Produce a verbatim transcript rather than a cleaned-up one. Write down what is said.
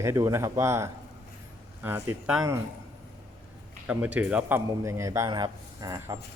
ให้ดูนะครับว่า ติดตั้ง กับมือถือแล้วปรับมุมยังไงบ้างนะครับอ่าครับ